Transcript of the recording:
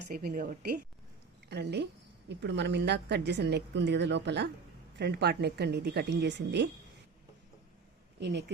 అయిపోయింది కాబట్టి రండి. ఇప్పుడు మనం ఇందాక కట్ చేసిన నెక్ ఉంది కదా, లోపల front part neck అండి, ఇది కటింగ్ చేసింది. ఈ నెక్.